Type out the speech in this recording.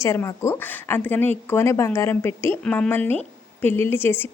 మాకు. అందుకని ఎక్కువనే బంగారం పెట్టి మమ్మల్ని పెళ్ళిళ్ళు చేసి.